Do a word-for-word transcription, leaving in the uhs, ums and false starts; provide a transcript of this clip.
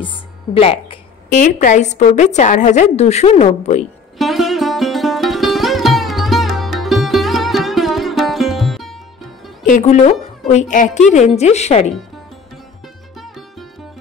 Black, এর price পড়বে চার হাজার দুশো নব্বই। এগুলো ওই একই রেঞ্জের শাড়ি।